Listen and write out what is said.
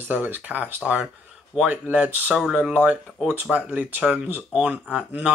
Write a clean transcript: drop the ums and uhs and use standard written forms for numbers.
Though it's cast iron. White LED solar light automatically turns on at night.